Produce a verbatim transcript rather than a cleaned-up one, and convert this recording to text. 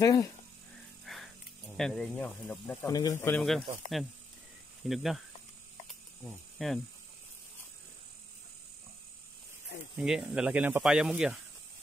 Yan. Dali nyo, hinog na to. Kunin ko, kunin mo. Yan. Hinog na. Hmm. Yan. Hindi, lalaki ng papaya mo gya.